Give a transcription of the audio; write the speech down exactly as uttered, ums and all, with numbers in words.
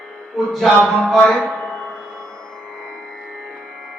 উদযাপন করে।